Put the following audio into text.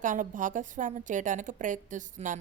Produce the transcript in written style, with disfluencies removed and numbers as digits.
భాగస్వామ్యం చేయడానికి ప్రయత్నిస్తున్నాను.